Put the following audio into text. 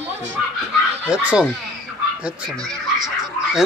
Edson. Edson.